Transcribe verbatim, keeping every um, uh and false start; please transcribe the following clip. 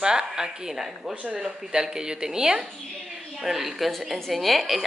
Va aquí, en el bolso del hospital que yo tenía. Bueno, el que os enseñé.